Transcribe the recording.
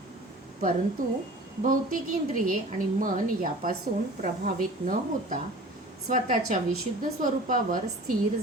परंतु भौतिक इंद्रिये आणि मन यापासून प्रभावित न होता स्वतःच्या विशुद्ध स्वरूपावर स्थिर.